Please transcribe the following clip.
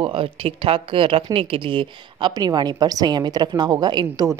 ठीक ठाक रखने के लिए अपनी वाणी पर संयमित रखना होगा। इन दो।